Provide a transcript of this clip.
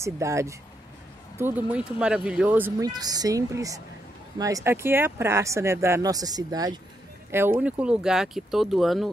Cidade. Tudo muito maravilhoso, muito simples, mas aqui é a praça, né, da nossa cidade. É o único lugar que todo ano.